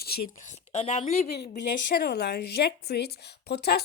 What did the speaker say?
İçin önemli bir bileşen olan jackfruit, potasyum.